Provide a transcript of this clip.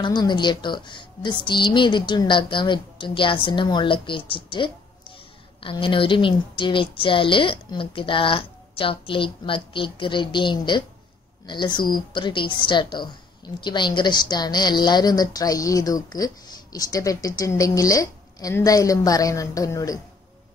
വേണമെന്നൊന്നുമില്ല കേട്ടോ, ഇത് സ്റ്റീം ചെയ്തിട്ട് ഉണ്ടാക്കാൻ പറ്റും ഗ്യാസിന്റെ മുകളിലൊക്കെ വെച്ചിട്ട്. അങ്ങനെ 1 മിനിറ്റ് വെച്ചാൽ നമുക്കിതാ chocolate mug cake ready ആയിട്ടുണ്ട്. നല്ല സൂപ്പർ ടേസ്റ്റാട്ടോ, എനിക്ക് ഭയങ്കര ഇഷ്ടമാണ്. എല്ലാവരും ഒന്ന് ട്രൈ ചെയ്ത് നോക്ക്. ഇഷ്ടപ്പെട്ടിട്ടുണ്ടെങ്കിൽ എന്തായാലും പറയണം കേട്ടോ എന്നോട്.